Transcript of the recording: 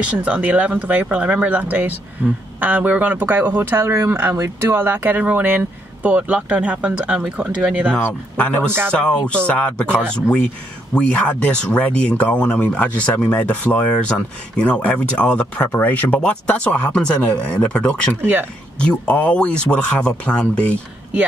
On the 11th of April, I remember that date, and we were going to book out a hotel room and we'd do all that, get everyone in, but lockdown happened and we couldn't do any of that. No, and it was so sad because we had this ready and going, and we, as you said, we made the flyers and, you know, all the preparation. But that's what happens in a production. Yeah. You always will have a plan B. Yeah.